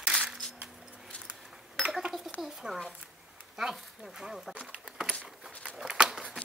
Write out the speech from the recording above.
Cosa pis pis pis? No, ale. No, no.